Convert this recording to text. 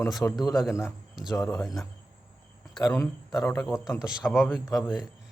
কোনো সর্দিও লাগে না, জ্বরও হয় না, কারণ তারা ওটাকে অত্যন্ত স্বাভাবিকভাবে।